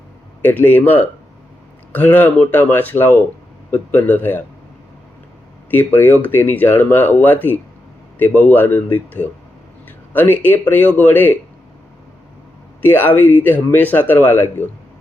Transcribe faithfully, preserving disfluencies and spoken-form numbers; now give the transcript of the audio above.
એટલે એમાં ઘણા મોટા માછલાઓ ઉત્પન્ન થયા. તે પ્રયોગ તેની જાણમાં આવવાથી તે બહુ આનંદિત થયો અને એ પ્રયોગ વડે તે આવી રીતે હંમેશા કરવા લાગ્યો.